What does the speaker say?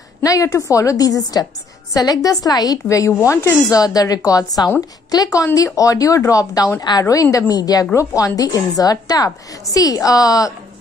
Now you have to follow these steps. Select the slide where you want to insert the record sound. Click on the audio drop down arrow in the media group on the insert tab. See,